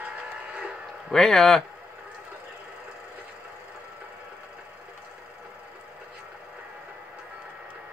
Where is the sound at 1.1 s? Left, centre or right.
Centre.